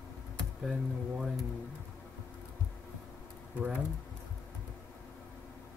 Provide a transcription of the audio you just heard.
Ben Warren Ram.